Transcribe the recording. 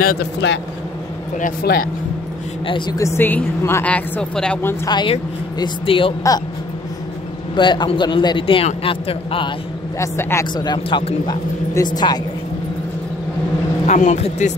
Another flap for that flap. As you can see, my axle for that one tire is still up, but I'm going to let it down after I, that's the axle that I'm talking about, this tire. I'm going to put this